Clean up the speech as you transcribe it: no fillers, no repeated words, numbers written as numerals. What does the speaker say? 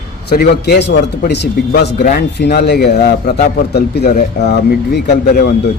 Sir, ಇವಾಗ case ಹೊರತುಪಡಿಸಿ big boss grand ಫಿನಾಲೆಗೆ Pratap ಅವ್ರು ತಲುಪಿದ್ದಾರೆ. ಮಿಡ್ ವೀಕಲ್ಲಿ ಬೇರೆ ಒಂದು.